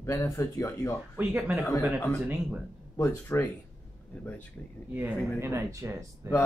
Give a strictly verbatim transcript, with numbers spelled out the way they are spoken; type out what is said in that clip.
Benefits. You got you got. Well, you get medical benefits I mean, I mean- in England. Well, it's free, basically. Yeah, Free medical. N H S. There.